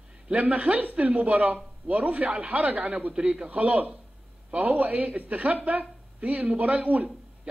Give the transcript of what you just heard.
لما خلصت المباراة ورفع الحرج عن أبو تريكه خلاص، فهو إيه استخبى في المباراة الأولى.